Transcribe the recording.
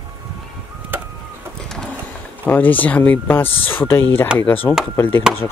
अहिले चाहिँ हामी बाँस फुटाइराखेका छौँ, तपाईँले देख्न सक्नुहुन्छ।